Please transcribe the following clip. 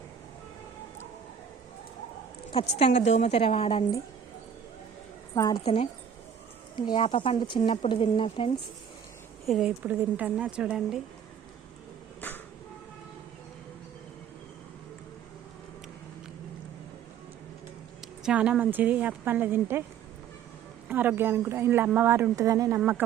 ఖచ్చితంగా దోమతెర వాడండి, వాడితేనే. వేప పండు చిన్నప్పుడు తిన్నా ఫ్రెండ్స్, ఇక ఇప్పుడు తింటున్నా చూడండి. చాలా మంచిది వేప పండ్లు తింటే ఆరోగ్యానికి కూడా. ఇంట్లో అమ్మవారు ఉంటుందని నమ్మకం.